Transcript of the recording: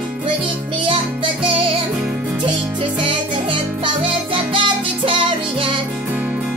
would eat me up, but then teacher says a hippo is a vegetarian.